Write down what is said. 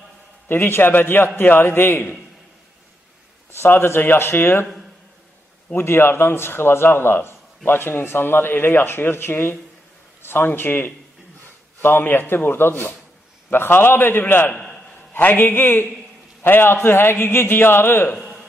Dedi ki, əbədiyyat diyarı deyil. Sadəcə yaşayıb bu diyardan çıxılacaqlar. Lakin insanlar elə yaşayır ki, sanki damiyyətli buradadırlar. Və xarab ediblər həqiqi həyatı, həqiqi diyarı.